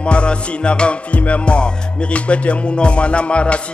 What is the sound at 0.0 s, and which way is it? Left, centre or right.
Music, left.